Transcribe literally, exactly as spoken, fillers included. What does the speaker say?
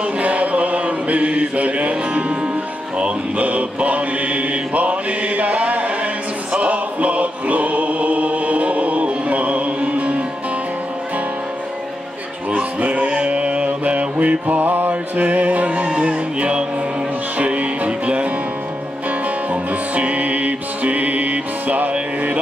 Never meet again on the bonny, bonny banks of Loch Lomond. 'Twas there that we parted in yon shady glen, on the steep, steep side.